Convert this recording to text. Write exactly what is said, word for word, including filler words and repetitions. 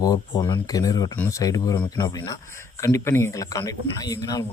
போர் போடணும், கிணறு வெட்டணும், சைடு போர் அமைக்கணும் அப்படின்னா கண்டிப்பாக நீங்கள் எங்களை கான்டாக்ட் பண்ணலாம். எங்களால்.